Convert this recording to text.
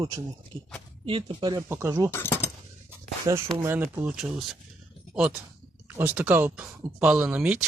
Такий. І тепер я покажу те, що в мене вийшло. От, ось така обпалена мідь.